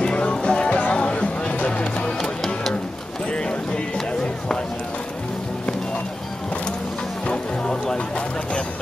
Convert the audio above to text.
Her friends that couldn't snowboard either, carrying her skis as they slide down. I was like, I thought they had the